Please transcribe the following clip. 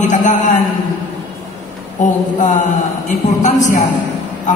Gitagaan og importansya.